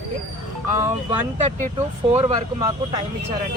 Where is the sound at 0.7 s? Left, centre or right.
Centre.